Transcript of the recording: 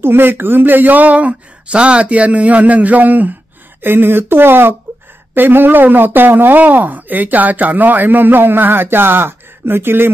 Tụ mê cứ lê yo xa tiền nửa nâng rong ấy nửa tua bên mong lâu nó to nó ấy cha chả nó ấy mong long na hà cha nửa chỉ.